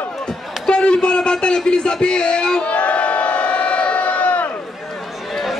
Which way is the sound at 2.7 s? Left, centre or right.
Left.